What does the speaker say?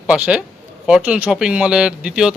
পাশে Fortune shopping মলের দ্বিতীয়।